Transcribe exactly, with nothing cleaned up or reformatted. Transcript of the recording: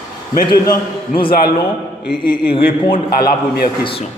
Maintenant, nous allons et, et, et répondre à la première question.